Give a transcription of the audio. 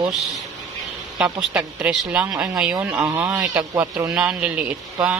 Tapos tag 3 lang. Ay ngayon, ay, tag 4 na, ang liliit pa.